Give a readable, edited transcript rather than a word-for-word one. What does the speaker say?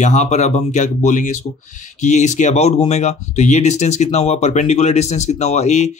यहाँ पर अब हम क्या बोलेंगे इसको कि ये इसके अबाउट घूमेगा, तो ये डिस्टेंस कितना हुआ, परपेंडिकुलर डिस्टेंस कितना हुआ ए।